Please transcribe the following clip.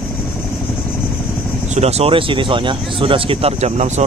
Sudah sore sini soalnya, sudah sekitar jam 6 sore.